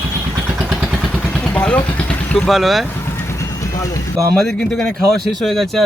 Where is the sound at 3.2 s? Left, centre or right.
Left.